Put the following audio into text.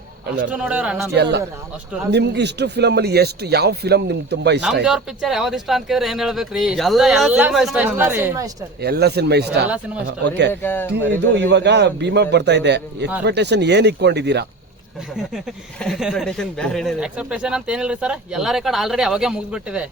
ಅಷ್ಟು ನೋಡ್ಯಾರ ಅಣ್ಣ. ಎಲ್ಲ. ಅಷ್ಟು. ನಿಮ್ಗೆ ಇಷ್ಟು ಫಿಲಮ್ ಅಲ್ಲಿ ಎಷ್ಟು, ಯಾವ ಫಿಲಮ್ ನಿಮ್ಗೆ ತುಂಬಾ ಇಷ್ಟ ಆಯ್ತು? ನಮ್ ದೇವ್ರ ಪಿಕ್ಚರ್ ಯಾವ್ದು ಇಷ್ಟ ಅಂತ ಕೇಳಿದ್ರೆ ಏನ್ ಹೇಳ್ಬೇಕ್ರಿ? ಎಲ್ಲ ಸಿನಿಮಾ ಇಷ್ಟ ರೀ. ಎಲ್ಲ ಸಿನಿಮಾ ಇಷ್ಟ. ಎಲ್ಲ ಸಿನಿಮಾ ಇಷ್ಟ. ಓಕೆ, ಇದು ಇವಾಗ ಭೀಮಾ ಬರ್ತಾ ಇದೆ, ಎಕ್ಸ್ಪೆಕ್ಟೇಷನ್ ಏನ್ ಇಟ್ಕೊಂಡಿದ್ದೀರಾ? ಎಕ್ಸೆಪ್ಟೇಷನ್ ಅಂತ ಏನಿಲ್ರಿ ಸರ್, ಎಲ್ಲಾ ರೆಕಾರ್ಡ್ ಆಲ್ರೆಡಿ ಅವಾಗೆ ಮುಗ್ದ್ಬಿಟ್ಟಿದೆ.